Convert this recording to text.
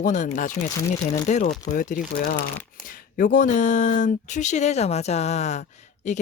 요거는 나중에 정리되는 대로 보여드리고요. 요거는 출시되자마자 이게